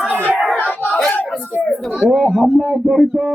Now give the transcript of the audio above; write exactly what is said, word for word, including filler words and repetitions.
ও হামলায় জড়িত।